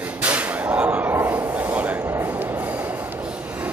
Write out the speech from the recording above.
如果唔係，我得啦，過嚟。